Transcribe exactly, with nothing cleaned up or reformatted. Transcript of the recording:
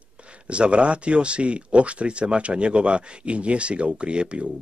Zavratio si oštrice mača njegova i nje si ga ukrijepio u.